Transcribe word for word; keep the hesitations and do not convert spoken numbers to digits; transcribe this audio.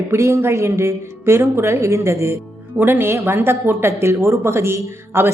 பிடியுங்கள் என்று பெருங்குரல் எழுந்தது. உடனே வந்த கூட்டத்தில் ஒரு பகுதி அவர்.